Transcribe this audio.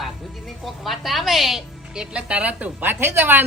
બાપુજીની કોક વાત આવે એટલે તરત ઊભા થઈ જવાનું.